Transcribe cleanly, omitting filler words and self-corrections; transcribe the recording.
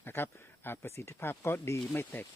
นะครับประสิทธิภาพก็ดีไม่แตก